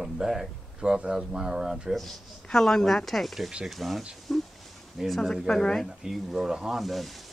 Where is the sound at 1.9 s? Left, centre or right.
Centre.